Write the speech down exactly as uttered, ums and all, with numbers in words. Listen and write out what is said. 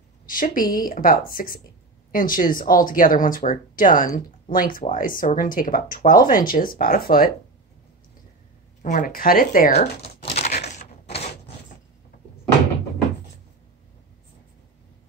Should be about six inches altogether once we're done lengthwise. So we're gonna take about twelve inches, about a foot, and we're gonna cut it there.